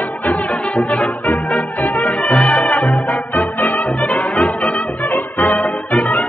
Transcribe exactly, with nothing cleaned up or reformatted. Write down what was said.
(no speech)